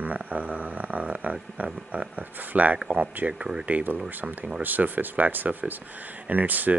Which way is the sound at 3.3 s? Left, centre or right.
Centre.